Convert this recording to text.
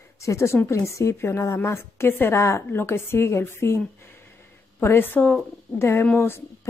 Si esto es un principio nada más, ¿qué será lo que sigue, el fin? Por eso debemos